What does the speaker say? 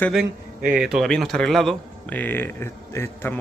Todavía no está arreglado. Estamos.